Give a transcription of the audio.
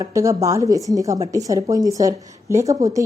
కరెక్ట్గా బాల్ వేసింది కాబట్టి సరిపోయింది సార్, లేకపోతే.